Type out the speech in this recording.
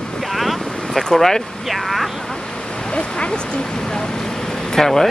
Yeah. Is that cool ride? Yeah. It's kind of stinky though. Kind of what?